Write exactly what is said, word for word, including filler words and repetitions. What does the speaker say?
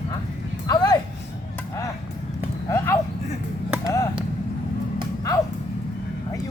เอาเลย เออ เออเอา เออ เอา เอาอยู่